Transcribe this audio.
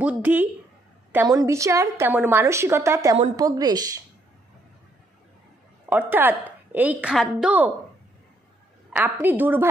বুদ্ধি, তেমন বিচার, তেমন মানসিকতা, তেমন প্রোগ্রেস। অর্থাৎ এই খাদ্য আপনি।